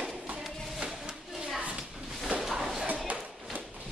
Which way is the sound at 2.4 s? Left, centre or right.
Centre.